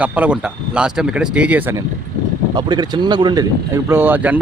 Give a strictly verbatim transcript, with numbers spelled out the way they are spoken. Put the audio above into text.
Kappalagunta. Last time ఇక్కడ stay చేశాను నేను. అప్పుడు ఇక్కడ చిన్న గుడి ఉండేది. ఇప్పుడు ఆ జెండా.